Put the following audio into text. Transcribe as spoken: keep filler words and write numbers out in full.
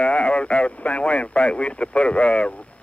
I was, I was the same way. In fact, we used to put uh,